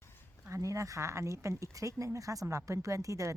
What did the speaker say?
อันนี้นะคะ อันนี้เป็นอีก trick นึงนะคะสำหรับเพื่อนๆที่เดิน